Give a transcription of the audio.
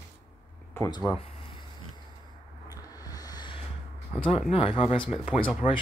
Points as well. I don't know if I'll be able to make the points operational.